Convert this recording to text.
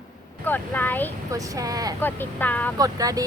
กดไลค์ กดแชร์ กดติดตาม กดกระดิ่ง